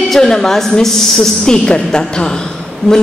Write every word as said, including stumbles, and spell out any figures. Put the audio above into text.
जो नमाज में सुस्ती करता था।